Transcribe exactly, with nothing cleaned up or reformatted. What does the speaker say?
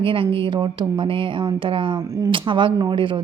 ನನಗೆ ಈ ರೋಡ್ ತುಂಬಾ ಒಂಥರ ಅವಾಗ ನೋಡಿರೋದು.